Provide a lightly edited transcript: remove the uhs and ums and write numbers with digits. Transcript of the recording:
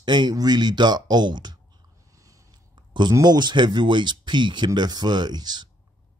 Ain't really that old. Because most heavyweights peak in their 30s.